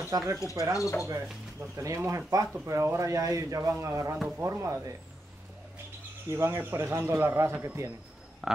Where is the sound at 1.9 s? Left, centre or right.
Right.